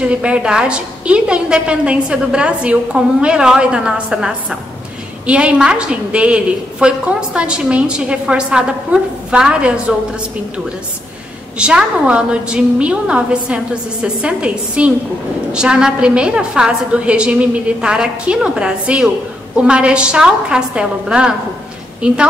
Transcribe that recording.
Liberdade e da independência do Brasil, como um herói da nossa nação. E a imagem dele foi constantemente reforçada por várias outras pinturas. Já no ano de 1965, já na primeira fase do regime militar aqui no Brasil, o Marechal Castelo Branco, então